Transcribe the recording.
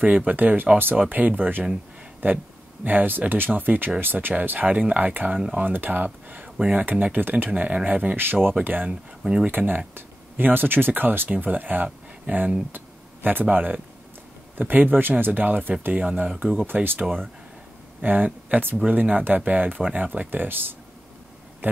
Free, but there's also a paid version that has additional features such as hiding the icon on the top when you're not connected to the internet and having it show up again when you reconnect. You can also choose a color scheme for the app, and that's about it. The paid version is $1.50 on the Google Play Store, and that's really not that bad for an app like this.